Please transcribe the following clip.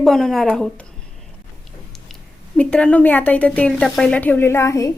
बनवणार आहोत. मित्रांनो, मी आता इथे तेल तपायला ठेवलेलं आहे.